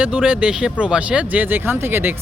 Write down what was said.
দূরে দেশে প্রবাসে যে যেখান থেকে।